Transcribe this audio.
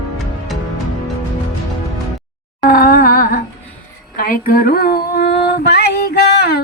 काय करू बाई ग?